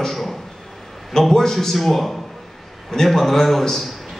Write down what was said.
Хорошо. Но больше всего мне понравилось.